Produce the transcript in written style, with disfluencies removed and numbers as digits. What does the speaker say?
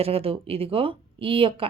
జరగదు. ఇదిగో ఈ యొక్క.